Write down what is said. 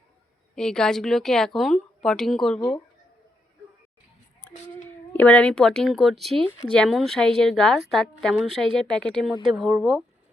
এই গাছগুলোকে এখন পটিং করব। এবার আমি পটিং করছি, যেমন সাইজের গাছ তার তেমন সাইজের প্যাকেটের মধ্যে ভরবো।